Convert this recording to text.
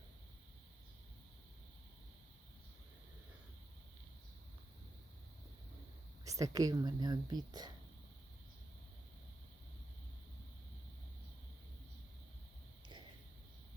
Ось такий у мене обід.